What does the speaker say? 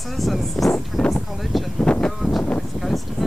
And see Trinity College and go onto the west coast and